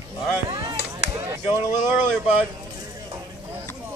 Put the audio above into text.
All right. Going a little earlier, bud.